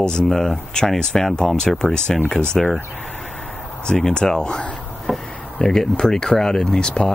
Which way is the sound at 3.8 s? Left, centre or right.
Centre.